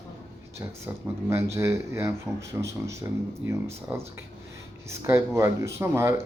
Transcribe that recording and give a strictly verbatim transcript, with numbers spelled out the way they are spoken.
Hiç aksatmadım. Bence yani fonksiyon sonuçlarının iyi olması, azıcık his kaybı var diyorsun ama.